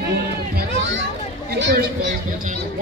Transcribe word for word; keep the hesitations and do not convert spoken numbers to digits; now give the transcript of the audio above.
In first place by the time of